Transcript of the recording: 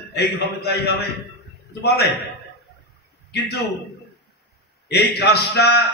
এই হবে তাই হবে তো বলে, কিন্তু এই কাজটা।